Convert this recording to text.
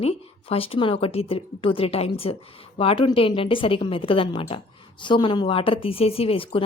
First మనం ఒక 2-3 times water ఉంటే ఏంటంటే సరిగ్గా మెతకదనమాట. సో మనం వాటర్ తీసేసి వేసుకున్నాం.